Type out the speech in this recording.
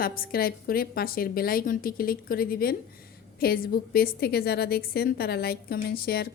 Subscribe করে পাশের bell আইকনটি ক্লিক করে দিবেন। ফেসবুক পেজ থেকে যারা দেখছেন তারা like, comment, share.